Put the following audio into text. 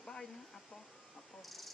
Bye na, apo, apo.